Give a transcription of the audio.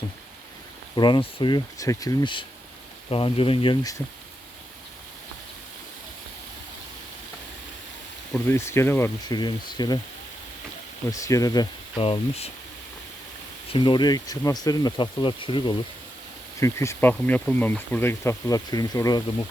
Buranın suyu çekilmiş. Daha önceden gelmiştim. Burada iskele varmış, yürüyen iskele. O iskele de dağılmış. Şimdi oraya çıkmak isterim de tahtalar çürük olur. Çünkü hiç bakım yapılmamış. Buradaki tahtalar çürümüş. Oralarda.